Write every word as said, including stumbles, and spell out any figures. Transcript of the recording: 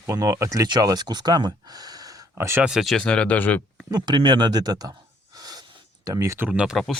Воно отличалось кусками. А сейчас я, честно говоря, даже, ну, примерно где-то там. Там їх трудно пропустити.